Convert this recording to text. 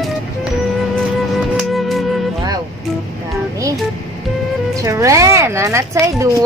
Wow, dami. Charen, nanatay duwa.